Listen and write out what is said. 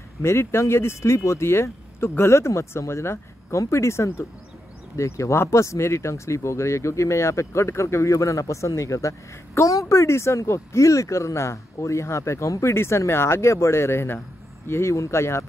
मेरी टंग यदि स्लिप होती है तो गलत मत समझना, कंपटीशन तो देखिए वापस मेरी टंग स्लिप हो गई है, क्योंकि मैं यहाँ पे कट करके वीडियो बनाना पसंद नहीं करता। कंपटीशन को किल करना और यहाँ पे कंपटीशन में आगे बढ़े रहना, यही उनका यहाँ।